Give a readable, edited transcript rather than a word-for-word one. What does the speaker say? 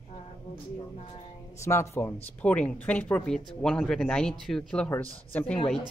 Smartphone supporting 24-bit 192 kHz sampling rate.